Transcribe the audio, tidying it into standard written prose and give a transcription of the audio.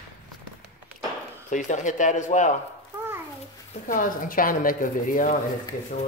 Please don't hit that as well. Why? Because I'm trying to make a video and it gets a little